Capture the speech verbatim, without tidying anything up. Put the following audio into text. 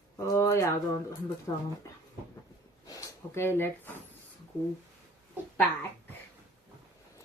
ಓ, ಯಾವುದೋ ಒಂದು ಒಂದು ತಗೊಂಡೆ. Okay, let's go back.